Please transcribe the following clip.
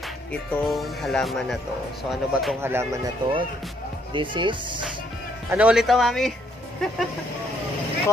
Itong halaman na to. So ano ba tong halaman na to? This is, ano ulit to, Mami?